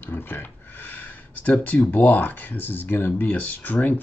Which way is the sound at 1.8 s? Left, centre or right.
Left.